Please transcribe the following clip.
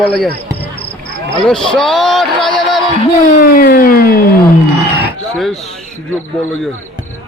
বলা যায়। ভালো শট রাজা এবং শেষ সুযোগ বলা যায়।